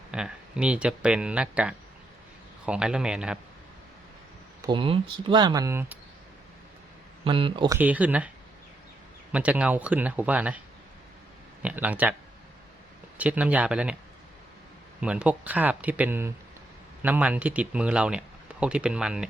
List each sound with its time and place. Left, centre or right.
0.1 s speech: centre
4.6 s speech: right
7.3 s speech: right
7.8 s speech: centre
9.3 s speech: centre
11.6 s speech: centre
13.1 s speech: centre
15.0 s speech: centre